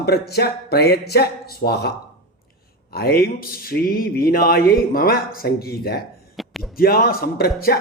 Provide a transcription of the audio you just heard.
சம்பிரச்ச பிரயச்ச ஸ்வாஹா. I'm Sri வீணாயை மம சங்கீத வித்யா சம்பிரச்ச.